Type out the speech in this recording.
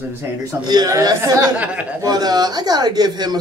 In his hand or something. Yeah. Like that. But I gotta give him a